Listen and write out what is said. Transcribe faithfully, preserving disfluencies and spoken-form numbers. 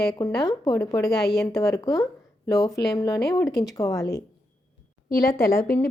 లేకుండా పొడి పొడిగా అయ్యేంత వరకు లో ఫ్లేమ్లోనే ఉడికించుకోవాలి. ఇలా తెలగపిండి.